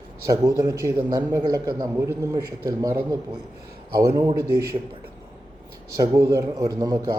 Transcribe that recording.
സഹോദരൻ ചെയ്ത നന്മകളൊക്കെ നാം ഒരു നിമിഷത്തിൽ മറന്നുപോയി അവനോട് ദേഷ്യപ്പെടുന്നു. സഹോദരൻ ഒരു നമുക്ക്.